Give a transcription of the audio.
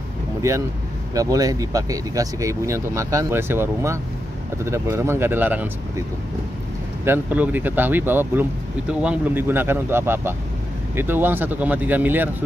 Kemudian nggak boleh dipakai dikasih ke ibunya untuk makan, boleh sewa rumah atau tidak boleh rumah, nggak ada larangan seperti itu. Dan perlu diketahui bahwa itu uang belum digunakan untuk apa-apa. Itu uang 1,3 miliar.